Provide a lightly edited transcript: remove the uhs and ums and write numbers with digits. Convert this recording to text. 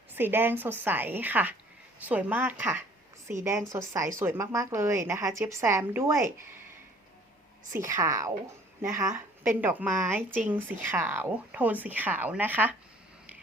สีแดงสดใสค่ะ สวยมากค่ะ สีแดงสดใสสวยมากๆเลยนะคะ เจี๊ยบแซมด้วย สีขาวนะคะ เป็นดอกไม้จริงสีขาว โทนสีขาวนะคะ